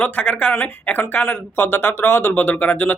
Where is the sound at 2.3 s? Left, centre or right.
Left.